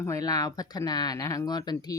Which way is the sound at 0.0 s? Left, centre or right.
Centre.